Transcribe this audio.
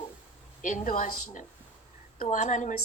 인도하시는 또 하나님을.